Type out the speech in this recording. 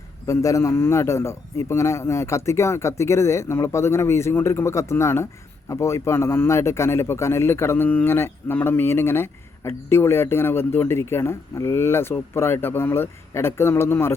അപ്പോൾ എന്തായാലും നന്നായിട്ട് ഉണ്ടോ ഇപ്പോൾ ഇങ്ങനെ കത്തിക്കരുതേ, നമ്മളിപ്പോൾ അതിങ്ങനെ വീശിക്കൊണ്ടിരിക്കുമ്പോൾ കത്തുന്നതാണ്. അപ്പോൾ ഇപ്പോൾ കണ്ടോ നന്നായിട്ട് കനൽ, ഇപ്പോൾ കനലിൽ കിടന്നിങ്ങനെ നമ്മുടെ മീനിങ്ങനെ അടിപൊളിയായിട്ട് ഇങ്ങനെ വെന്തുകൊണ്ടിരിക്കുകയാണ്, നല്ല സൂപ്പറായിട്ട്. അപ്പോൾ നമ്മൾ ഇടയ്ക്ക് നമ്മളൊന്ന്.